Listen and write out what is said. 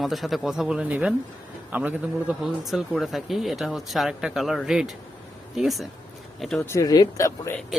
আমাদের সাথে কথা বলে নেবেন। আমরা কিন্তু মূলত হোলসেল করে থাকি। এটা হচ্ছে আরেকটা কালার রেড, ঠিক আছে, এটা হচ্ছে রেড। তারপরে।